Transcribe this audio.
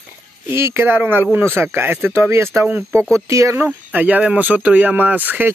Y quedaron algunos acá. Este todavía está un poco tierno. Allá vemos otro ya más.